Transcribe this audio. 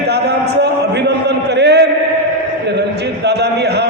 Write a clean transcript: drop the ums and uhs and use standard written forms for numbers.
दादांचं अभिनंदन करेन की रणजित दादांनी हा.